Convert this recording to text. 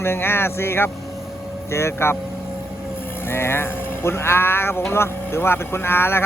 154ครับ เจอกับ นี่ฮะคุณอาครับผมเนาะถือว่าเป็นคุณอาแล้วครับ